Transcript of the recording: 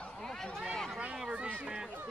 Front over defense.